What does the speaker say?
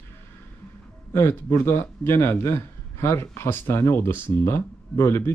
Evet, burada genelde her hastane odasında böyle bir